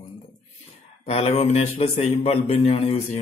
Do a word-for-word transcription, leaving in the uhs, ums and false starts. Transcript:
Parallel കോമ്പിനേഷനിൽ same bulb തന്നെയാണ് use ചെയ്യുന്നത്.